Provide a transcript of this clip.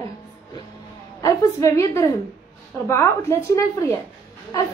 1700 درهم، 34000 ريال.